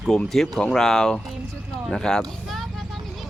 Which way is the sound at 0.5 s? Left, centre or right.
Centre.